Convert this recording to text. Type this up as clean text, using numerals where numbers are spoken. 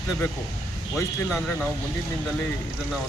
ಬೇಕು. ವಹಿಸಲಿಲ್ಲ ಅಂದರೆ ನಾವು ಮುಂದಿನ ದಿನದಲ್ಲಿ ಇದನ್ನು.